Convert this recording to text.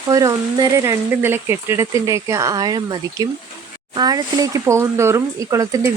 ഒരു 1.5-2 നില കെട്ടിടത്തിന്റെയൊക്കെ ആഴം മതിക്കും. ആഴത്തിലേക്ക് പോകുന്തോറും ഈ കുളത്തിന്റെ.